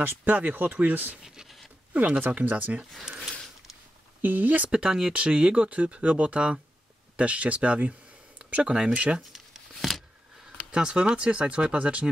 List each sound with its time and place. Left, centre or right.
0.0 s speech: right
1.2 s a sound: centre
2.0 s speech: right
3.0 s speech: centre
4.2 s speech: right
4.6 s speech: centre
9.2 s a sound: centre
10.7 s speech: right